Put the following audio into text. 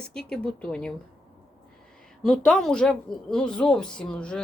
Скільки бутонів. Ну там уже, ну, зовсім уже.